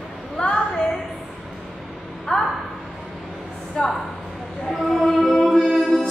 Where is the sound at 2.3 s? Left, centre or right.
Centre.